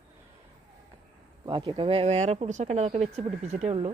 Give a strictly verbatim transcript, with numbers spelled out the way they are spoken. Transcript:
ബാക്കിയൊക്കെ വേറെ ഫ്രൂട്ട്സൊക്കെ ഉണ്ട്, അതൊക്കെ വെച്ച് പിടിപ്പിച്ചിട്ടേ ഉള്ളൂ.